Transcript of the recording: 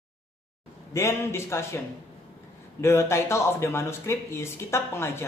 Then discussion. The title of the manuscript is Kitab Pengajaran.